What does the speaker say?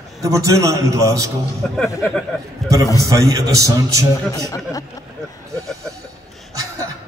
They were doing that in Glasgow. Bit of a fight at the sound check.